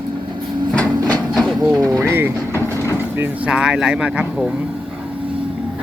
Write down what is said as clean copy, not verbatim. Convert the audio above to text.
โอ้โห นี่ ดินทรายไหลมาทับถม